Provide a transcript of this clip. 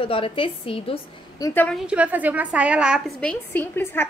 Teodora Tecidos. Então, a gente vai fazer uma saia lápis bem simples, rapidinho.